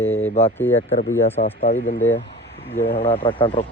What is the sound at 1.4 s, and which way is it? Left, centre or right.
Speech, left.